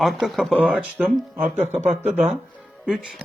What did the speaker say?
Arka kapağı açtım. Arka kapakta da 3